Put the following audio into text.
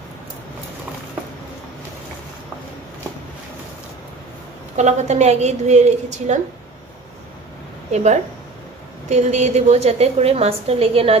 কলা পাতা আমি আগেই ধুয়ে রেখেছিলাম। এবার তেল দিয়ে দেব যাতে করে মাছটা লেগে না।